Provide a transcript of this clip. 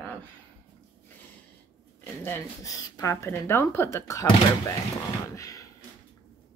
And then just pop it in. Don't put the cover back on.